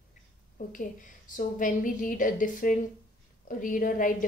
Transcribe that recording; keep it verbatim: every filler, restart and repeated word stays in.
Okay, so when we read a different read or write.